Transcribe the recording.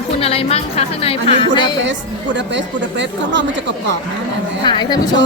คุณอะไรมั่งคะข้างใน อันนี้บูดาเปสต์บูดาเปสต์บูดาเปสต์ข้างนอกมันจะกรอบๆนะ ถ่ายท่านผู้ชม